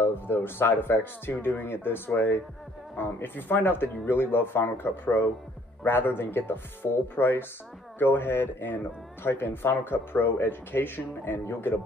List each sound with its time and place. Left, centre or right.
0.0 s a man's voice: left